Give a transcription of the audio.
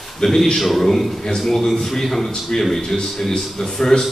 The mini showroom has more than 300 square meters and is the first